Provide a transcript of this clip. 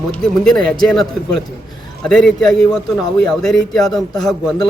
ಮುಂದಿನ ಹೆಜ್ಜೆಯನ್ನು ತೆಗೆದುಕೊಳ್ತೀವಿ. ಅದೇ ರೀತಿಯಾಗಿ ಇವತ್ತು ನಾವು ಯಾವುದೇ ರೀತಿಯಾದಂತಹ ಗೊಂದಲ.